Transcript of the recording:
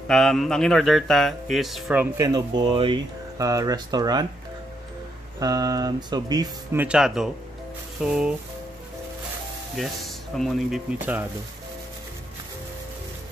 Ang in-order ta is from Kenoboy Restaurant. So beef mechado. So, guess, amo ning beef mechado.